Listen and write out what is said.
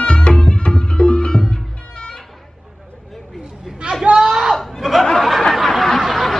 Ayo.